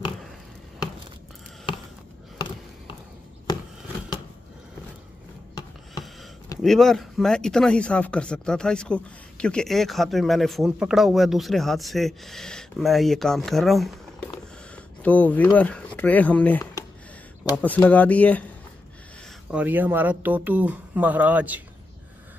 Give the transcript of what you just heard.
Weaver, मैं इतना ही साफ़ कर सकता था इसको, क्योंकि एक हाथ में मैंने फ़ोन पकड़ा हुआ है, दूसरे हाथ से मैं ये काम कर रहा हूँ। तो वीवर, ट्रे हमने वापस लगा दी है और ये हमारा तोतू महाराज।